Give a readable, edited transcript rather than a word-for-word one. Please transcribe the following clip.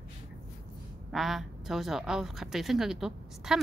아, 아우, 갑자기 생각이 또.